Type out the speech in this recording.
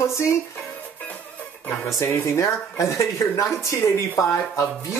Pussy. Not gonna say anything there. And then your 1985 A View.